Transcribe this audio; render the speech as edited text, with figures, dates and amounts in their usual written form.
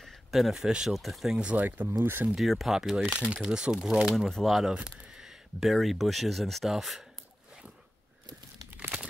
Beneficial to things like the moose and deer population, because this will grow in with a lot of berry bushes and stuff.